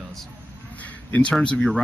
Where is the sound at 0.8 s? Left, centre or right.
Centre.